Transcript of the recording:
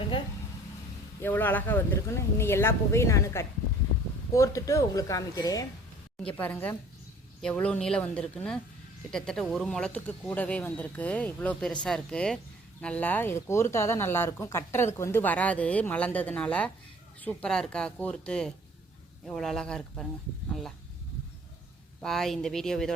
பாருங்க எவ்வளோ அழகாக வந்திருக்குன்னு. இன்னும் எல்லா பூவையும் நான் கோர்த்துட்டு உங்களுக்கு காமிக்கிறேன். இங்கே பாருங்கள் எவ்வளோ நீளம் வந்திருக்குன்னு. கிட்டத்தட்ட ஒரு முழத்துக்கு கூடவே வந்திருக்கு. இவ்வளோ பெருசாக இருக்குது. நல்லா இது கோர்த்தா தான் நல்லாயிருக்கும். கட்டுறதுக்கு வந்து வராது மலர்ந்ததுனால. சூப்பராக இருக்கா கோர்த்து, எவ்வளோ அழகாக இருக்குது பாருங்கள் நல்லா. பாய். இந்த வீடியோ இதோட.